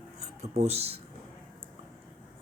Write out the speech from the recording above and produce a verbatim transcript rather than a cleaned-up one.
Tapos.